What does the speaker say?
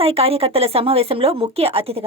కార్యకర్తల సమావేశంలో ముఖ్య అతిథిగా.